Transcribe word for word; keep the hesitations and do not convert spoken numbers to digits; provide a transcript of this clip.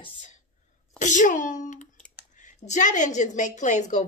Jet engines make planes go.